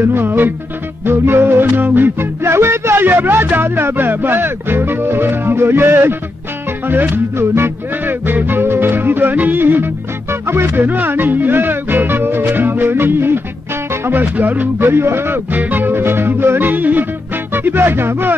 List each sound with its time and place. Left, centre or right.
0.0 s music: right
14.9 s music: right